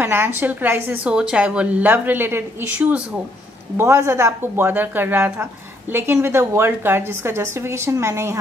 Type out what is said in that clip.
Financial crisis हो, चाहे वो love related issues हो, बहुत ज़्यादा आपको बॉदर कर रहा था। लेकिन with the world card, जिसका जस्टिफिकेशन मैंने यहाँ